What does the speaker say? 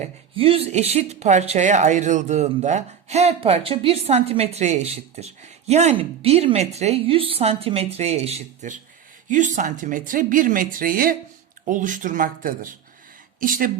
100 eşit parçaya ayrıldığında her parça 1 santimetreye eşittir. Yani 1 metre 100 santimetreye eşittir. 100 santimetre 1 metreyi oluşturmaktadır. İşte.